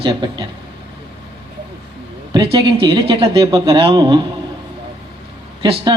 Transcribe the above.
చేపట్టారు. ప్రత్యేకించి ఎలిచెట్ల దెబ్బ గ్రామం కృష్ణా